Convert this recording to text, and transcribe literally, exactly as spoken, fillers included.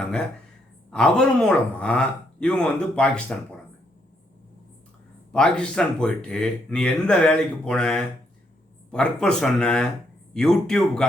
அவர் மூலமாக இவங்க வந்து பாகிஸ்தான் போகிறாங்க. பாகிஸ்தான் போயிட்டு நீ எந்த வேலைக்கு போன, பர்பஸ் சொன்ன, யூடியூப்காக.